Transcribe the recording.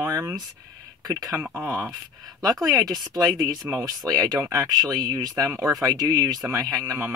Arms could come off. Luckily, I display these mostly. I don't actually use them, or if I do use them, I hang them on